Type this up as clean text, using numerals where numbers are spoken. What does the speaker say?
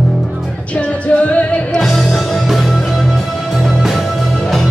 Can I do it? Yeah.